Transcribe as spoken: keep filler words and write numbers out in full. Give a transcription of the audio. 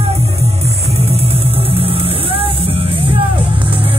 Let's go!